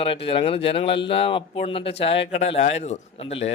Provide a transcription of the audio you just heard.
Variety. അങ്ങനെ ജനങ്ങളെല്ലാം അപ്പുണ്ണന്റെ ചായക്കടയിലായിരുന്നു. കണ്ടില്ലേ?